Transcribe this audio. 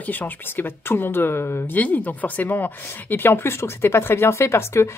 Qui change, puisque bah, tout le monde vieillit, donc forcément. Et puis en plus, je trouve que c'était pas très bien fait parce que